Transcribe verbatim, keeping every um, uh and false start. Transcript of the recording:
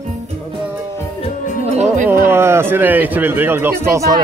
Og, og eh, siden jeg ikke vil drikke glass, da, så har jeg